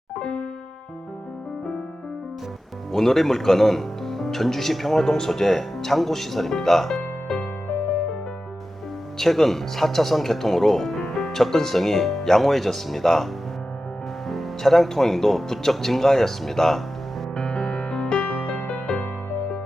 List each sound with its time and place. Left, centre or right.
0.2 s music: left
2.9 s speech: centre
9.1 s speech: centre
14.3 s speech: centre
17.3 s music: centre
18.3 s music: left